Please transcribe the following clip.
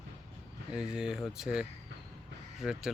এই যে হচ্ছে রেড।